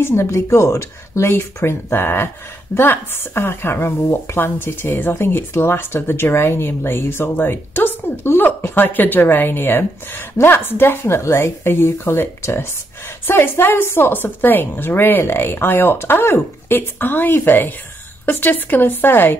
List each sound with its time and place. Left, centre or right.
0.0 s speech: left